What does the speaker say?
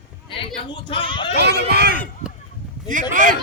แทงทะลุช่อง รอทำไม เบียดไป